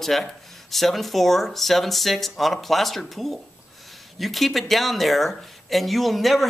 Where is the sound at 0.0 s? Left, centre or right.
Centre.